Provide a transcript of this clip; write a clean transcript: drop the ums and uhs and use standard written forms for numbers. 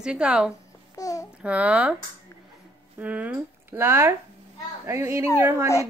Ikaw? Huh? Hmm? Lar? Are you eating your honey?